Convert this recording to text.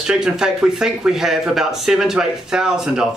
In fact, we think we have about 7,000 to 8,000 of